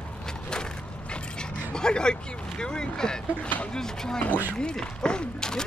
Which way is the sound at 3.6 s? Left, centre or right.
Centre.